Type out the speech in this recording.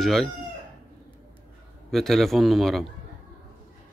Tuncay ve telefon numaram.